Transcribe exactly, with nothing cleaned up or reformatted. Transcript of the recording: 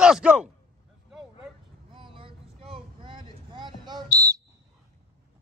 Let's go. Let's go, Lurch. Come on, Lurch. Let's go. Grind it. Grind it, Lurch.